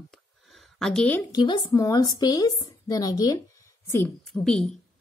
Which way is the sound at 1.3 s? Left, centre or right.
Centre.